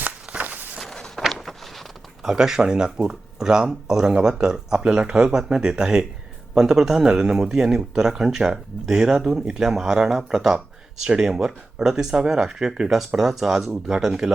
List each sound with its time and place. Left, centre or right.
0.0 s walk: right
0.8 s walk: centre
1.3 s a sound: centre
2.3 s speech: centre